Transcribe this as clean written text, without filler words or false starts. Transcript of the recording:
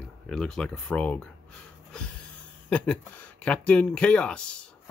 It looks like a frog. Captain Chaos.